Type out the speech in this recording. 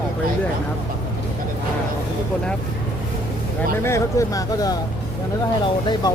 ไปเรื่อยๆนะครับ ขอบคุณทุกคนนะครับ แต่แม่ๆเขาช่วยมาก็จะอย่างนั้นก็ให้เราได้เบา